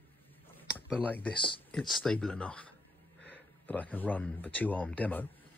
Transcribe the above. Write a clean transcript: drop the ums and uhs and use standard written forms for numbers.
But like this, it's stable enough that I can run the two-arm demo.